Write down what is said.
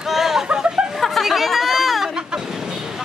Sige na!